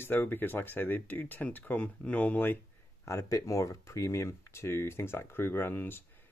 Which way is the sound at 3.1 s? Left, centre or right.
Left.